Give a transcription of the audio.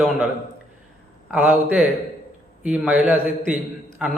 ఉండాలి. అలా అయితే ఈ మహిళా శక్తి అన్న.